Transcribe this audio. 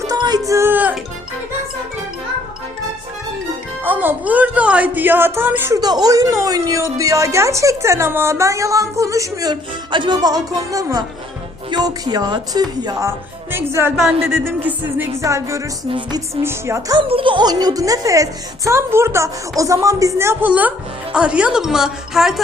Buradaydı. Anne, ben sana dedim ya, baba gerçek değil. Ama buradaydı ya. Tam şurada oyun oynuyordu ya. Gerçekten ama ben yalan konuşmuyorum. Acaba balkonda mı? Yok ya, tüh ya. Ne güzel, ben de dedim ki siz ne güzel görürsünüz. Gitmiş ya. Tam burada oynuyordu Nefes. Tam burada. O zaman biz ne yapalım? Arayalım mı? Her